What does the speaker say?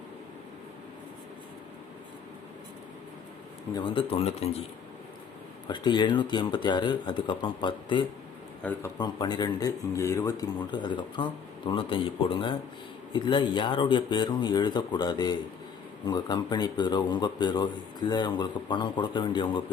இங்கே வந்து 95. ஃபஸ்ட்டு 786, அதுக்கப்புறம் 10, அதுக்கப்புறம் 12, இங்கே 23, அதுக்கப்புறம் 95 போடுங்க. இதில் யாருடைய பேரும் எழுதக்கூடாது. உங்கள் கம்பெனி பேரோ உங்கள் பேரோ இல்லை உங்களுக்கு பணம் கொடுக்க வேண்டிய உங்கள்.